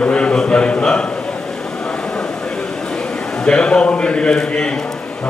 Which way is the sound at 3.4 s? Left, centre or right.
Centre.